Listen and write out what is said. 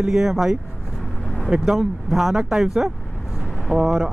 लिए हैं भाई, एकदम भयानक टाइप से। और।